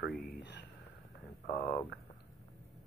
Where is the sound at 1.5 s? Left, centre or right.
Left.